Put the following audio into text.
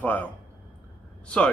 Fail. So,